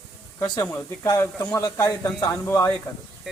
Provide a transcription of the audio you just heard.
कशामुळे ते काय, तुम्हाला काय त्यांचा अनुभव आहे का?